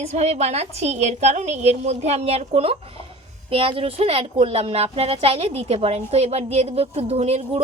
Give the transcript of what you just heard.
ভাবে বানাচ্ছি এর কারণে এর মধ্যে আমি আর কোনো পেঁয়াজ রসুন অ্যাড করলাম না, আপনারা চাইলে দিতে পারেন। তো এবার দিয়ে দেবো একটু ধনের গুঁড়ো।